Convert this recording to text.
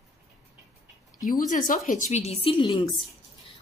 Uses of HVDC links.